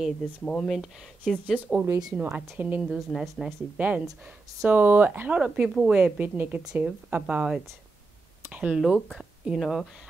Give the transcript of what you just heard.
At this moment, she's just always, you know, attending those nice, nice events. So a lot of people were a bit negative about her look, you know.